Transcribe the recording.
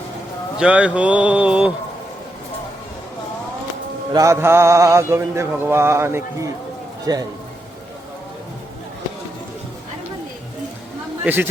জয় হো রাধা গোবিন্দ ভগবান কি জয়। এসেছি।